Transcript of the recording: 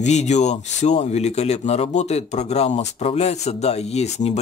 Видео, все великолепно работает, программа справляется. Да, есть небольшие.